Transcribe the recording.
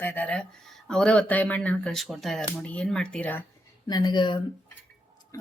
ಇದ್ದಾರೆ. ಅವರೇ ಒತ್ತಾಯ ಮಾಡಿ ನನಗೆ ಕಳಿಸ್ಕೊಡ್ತಾ ಇದ್ದಾರೆ ನೋಡಿ. ಏನು ಮಾಡ್ತೀರಾ ನನಗೆ?